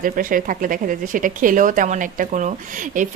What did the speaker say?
প্রেশারে থাকলে দেখা যায় যে সেটা খেলেও তেমন একটা কোনো।